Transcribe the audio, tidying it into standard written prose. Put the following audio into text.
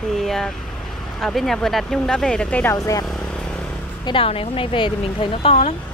Thì ở bên nhà vườn Đạt Nhung đã về được cây đào dẹt. Cây đào này hôm nay về thì mình thấy nó to lắm.